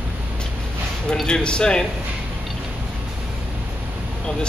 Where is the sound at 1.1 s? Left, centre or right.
Centre.